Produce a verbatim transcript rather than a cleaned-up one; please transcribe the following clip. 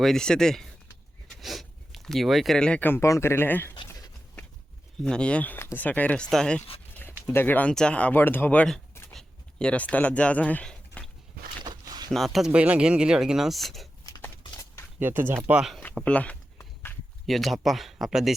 वय दिसते ते युवाई करेल आहे, कंपाऊंड करेल आहे. नाही आहे, असा काही रस्ता आहे दगडांचा, आबड धोबड. या रस्त्याला जायचं आहे. नाथाच बैला घेऊन गेली अडगिनास. यात झापा आपला, यो झापा आपला देश.